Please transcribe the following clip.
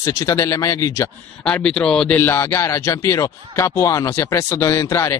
Cittadella Maglia Grigia. Arbitro della gara Giampiero Capuano si appresta ad entrare.